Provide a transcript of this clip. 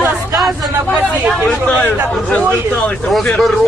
Сказано в газете, что этот поезд Розберу.